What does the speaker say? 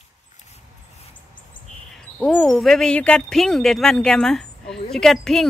Ooh, baby, you got pink that one, Grandma. Oh, really? You got pink.